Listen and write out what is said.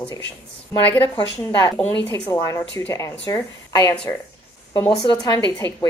Consultations. When I get a question that only takes a line or two to answer, I answer it. But most of the time they take way